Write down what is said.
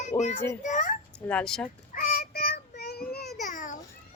ওই যে লাল শাক।